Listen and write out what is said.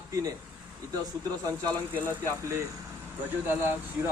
तिने इथं सूत्रसंचालन केलं ते आपले प्रजोदादा.